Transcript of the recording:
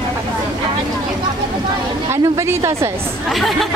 Anong balita, sis?